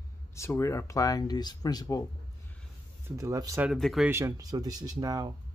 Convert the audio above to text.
So we're applying this principle to the left side of the equation. So this is now